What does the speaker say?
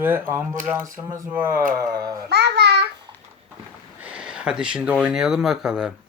Ve ambulansımız var. Baba. Hadi şimdi oynayalım bakalım.